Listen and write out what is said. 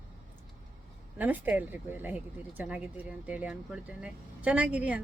ನಮಸ್ತೆ ಎಲ್ರಿಗೂ, ಎಲ್ಲ ಹೇಗಿದ್ದೀರಿ? ಚೆನ್ನಾಗಿದ್ದೀರಿ ಅಂತೇಳಿ ಅಂದ್ಕೊಳ್ತೇನೆ. ಚೆನ್ನಾಗಿರಿ.